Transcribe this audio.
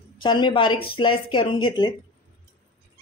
छान मी बारीक स्लाइस करून घेतलेत.